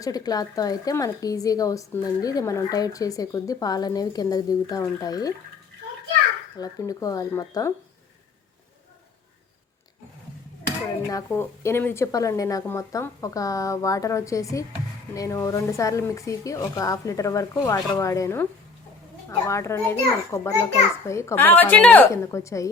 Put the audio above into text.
పల్చటి క్లాత్తో అయితే మనకి ఈజీగా వస్తుందండి. ఇది మనం టైట్ చేసే కొద్దీ పాలు అనేవి కిందకి దిగుతూ ఉంటాయి. అలా పిండుకోవాలి మొత్తం. చూడండి, నాకు 8 చిప్పలండి నాకు మొత్తం. ఒక వాటర్ వచ్చేసి నేను 2 సార్లు మిక్సీకి ఒక హాఫ్ లీటర్ వరకు వాటర్ వాడాను. ఆ వాటర్ అనేది మనకు కొబ్బరిలో కలిసిపోయి కొబ్బరి పాలు అనేవి కిందకు వచ్చాయి.